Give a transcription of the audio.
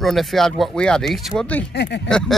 Run if he had what we had eat, would he?